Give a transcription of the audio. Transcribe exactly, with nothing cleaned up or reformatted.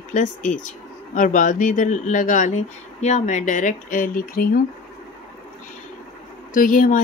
plus h और बाद में इधर लगा लें या मैं डायरेक्ट लिख रही हूँ। तो ये हमारे।